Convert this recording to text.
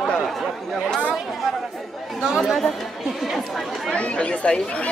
¿Alguien está ahí?